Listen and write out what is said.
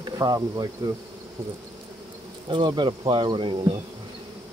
Problems like this. A little bit of plywood ain't enough.